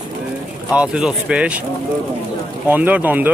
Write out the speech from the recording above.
635 14 14.